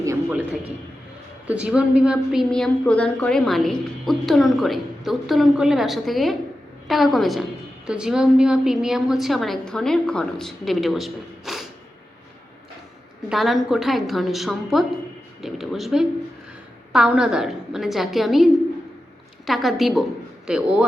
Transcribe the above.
Premium বলে থাকি। তো জীবন বীমা প্রিমিয়াম প্রদান করে মালিক, উত্তোলন করে, তো উত্তোলন করলে ব্যবসা থেকে টাকা কমে যায়। তো জীবন বীমা প্রিমিয়াম হচ্ছে আমার এক ধরনের খরচ, ডেবিটে বসবে। দালান কোঠা এক ধরনের সম্পদ, ডেবিটে বসবে। পাওনাদার মানে যাকে আমি টাকা দিব, তো ও।